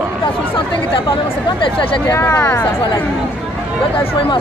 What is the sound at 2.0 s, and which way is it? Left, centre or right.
Speech, left.